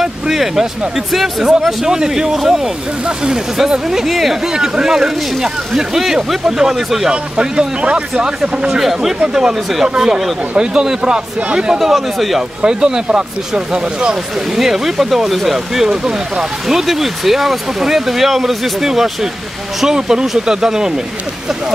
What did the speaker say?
Премії. І це все за ваші Люди вини, шановні. півроку, це не з нашої вини, це за вини Ні. людей, які приймали рішення, які Ви подавали заявку. Повідомлення про акцію, акція проводиться. Ні, ви подавали заявку, Ігор Володимирович. Повідомлення про акцію. Ви подавали заявку. Повідомлення про акцію, ще раз говорю. Ні, ви подавали заявку, Ігор Володимирович. Повідомлення про акцію. Ну дивіться, я вас попередив, я вам роз'яснив ваші, що ви порушите на даний момент.